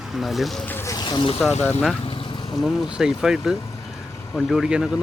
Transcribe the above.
എന്നാലും നമ്മൾ സാധാരണ ഒന്നും സേഫായിട്ട് വണ്ടി ഓടിക്കാനൊക്കെ.